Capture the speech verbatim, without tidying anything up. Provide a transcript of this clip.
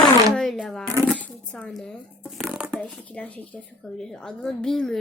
Şöyle var bir tane. Böyle şekilden şekile sokabiliyorsun. Adını bilmiyorum.